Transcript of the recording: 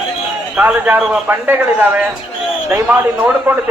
ಕಾಲು ಜಾರುವ ಬಂಡೆಗಳಿದಾವೆ, ದಯಮಾಡಿ ನೋಡಿಕೊಂಡು.